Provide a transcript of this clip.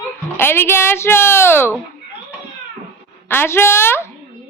এদিকে আসো, আসো।